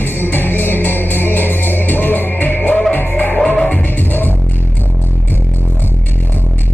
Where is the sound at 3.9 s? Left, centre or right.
Left.